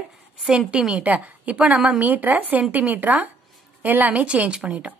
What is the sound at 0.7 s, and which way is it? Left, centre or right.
A woman's voice, centre.